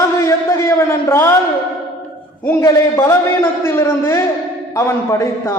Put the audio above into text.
எத்தகையவன் என்றால் உங்களை பலவீனத்திலிருந்து அவன் படைத்தான்.